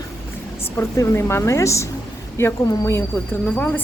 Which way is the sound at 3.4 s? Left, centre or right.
Left.